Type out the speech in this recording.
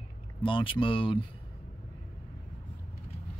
Launch mode.